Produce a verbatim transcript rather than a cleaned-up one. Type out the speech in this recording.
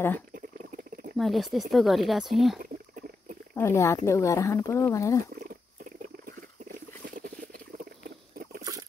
मैले यस्तो यस्तो गरिरहेको छु यहाँ, अहिले हातले उघाएर खानु पर्यो भनेर।